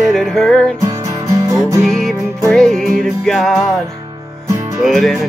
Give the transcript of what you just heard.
It hurt, or even pray to God. But in a